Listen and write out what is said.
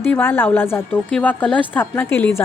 दिवा लावला जातो किंवा कलश स्थापना केली जाते.